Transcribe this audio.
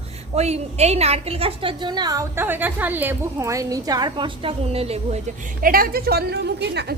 ওই এই নারকেল গাছটার জন্য আওতা হয়ে গেছে, আর লেবু হয়নি, 4-5টা গুনে লেবু হয়েছে। এটা হচ্ছে চন্দ্রমুখী।